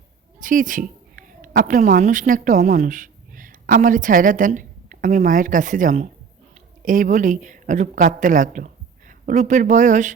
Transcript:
ছি ছি, আপনি মানুষ না একটা অমানুষ। আমারে ছাইরা দেন, আমি মায়ের কাছে যাবো। এই বলেই রূপ কাঁদতে লাগলো। রূপের বয়স।